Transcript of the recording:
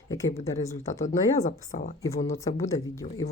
Який буде результат. Одна я записала, і воно це буде відео. І